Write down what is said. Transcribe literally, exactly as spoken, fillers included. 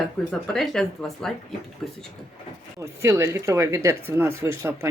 Дякую за перегляд, з вас лайк і підписочка. Ось ціле літрове відерце в нас вийшло.